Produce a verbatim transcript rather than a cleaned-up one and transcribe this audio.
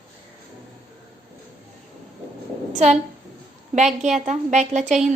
चल, बॅग घे आता. बॅगला चैन.